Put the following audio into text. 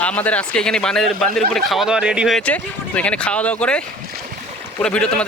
আমাদের আজকে এখানে বাঁধের উপরে খাওয়া দাওয়া রেডি হয়েছে। তো এখানে খাওয়া দাওয়া করে পুরো ভিডিও তোমাদের।